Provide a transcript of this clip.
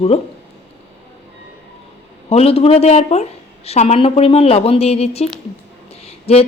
গুঁড়ো। হলুদ গুঁড়ো দেওয়ার পর সামান্য পরিমাণ লবণ দিয়ে দিচ্ছি। যেহেতু